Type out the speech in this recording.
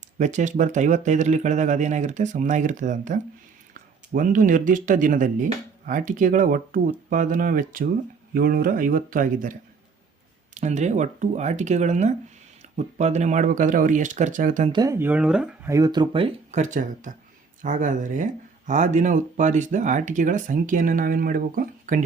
ವೆಚ್ಚ ಎಷ್ಟು ಬರುತ್ತೆ? 55ರಲ್ಲಿ ಕಳೆದಾಗ ಅದೇನಾಗಿರುತ್ತೆ? ಸಮನಾಗಿರ್ತದೆ ಅಂತ. ಒಂದು ನಿರ್ದಿಷ್ಟ ದಿನದಲ್ಲಿ ಆಟಿಕೆಗಳ ಒಟ್ಟು ಉತ್ಪಾದನಾ ವೆಚ್ಚವು 750 ಆಗಿದ್ದರೆ, ಅಂದರೆ ಒಟ್ಟು ಆಟಿಕೆಗಳನ್ನು ಉತ್ಪಾದನೆ ಮಾಡಬೇಕಾದ್ರೆ ಅವ್ರಿಗೆ ಎಷ್ಟು ಖರ್ಚಾಗುತ್ತಂತೆ? 750 ರೂಪಾಯಿ ಖರ್ಚಾಗುತ್ತೆ. ಹಾಗಾದರೆ ಆ ದಿನ ಉತ್ಪಾದಿಸಿದ ಆಟಿಕೆಗಳ ಸಂಖ್ಯೆಯನ್ನು ನಾವೇನು ಮಾಡಬೇಕು? ಕಂಡು.